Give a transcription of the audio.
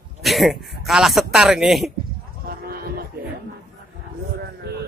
Kalah setar ini.